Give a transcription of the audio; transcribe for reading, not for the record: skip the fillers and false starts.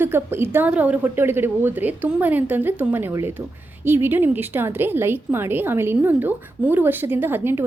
Cup ಇದ್ದಾದರೂ ಅವರ ಹೊಟ್ಟೆ ಒಳಗಡೆ ಹೋದರೆ ತುಂಬಾ ಅಂತಂದರೆ ತುಂಬಾ ಒಳ್ಳೆಯದು. ಈ ವಿಡಿಯೋ ನಿಮ್ಗೆ ಇಷ್ಟ ಆದರೆ ಲೈಕ್ ಮಾಡಿ. ಆಮೇಲೆ ಇನ್ನೊಂದು 3 ವರ್ಷದಿಂದ 18.